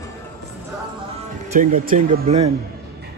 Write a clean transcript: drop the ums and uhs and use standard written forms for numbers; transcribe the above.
Tinga Tinga Blend.